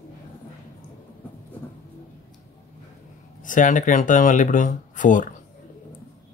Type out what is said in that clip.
Sand ఇక్కడ ఎంత మళ్ళీ ఇప్పుడు 4.